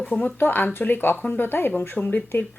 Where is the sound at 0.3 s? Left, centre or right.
Left.